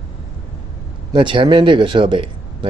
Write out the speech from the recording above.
那前面这个设备，那。